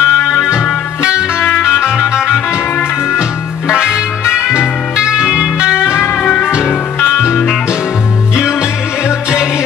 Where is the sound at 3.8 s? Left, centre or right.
Centre.